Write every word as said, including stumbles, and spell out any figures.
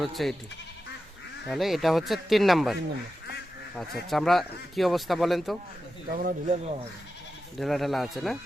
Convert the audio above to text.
হচ্ছে এটি। তাহলে এটা হচ্ছে তিন নাম্বার। তিন নম্বর। আচ্ছা, চামড়া কি অবস্থা বলেন তো? চামড়া ঢিলা দেওয়া হবে। ঢেলা ঢেলা আছে না?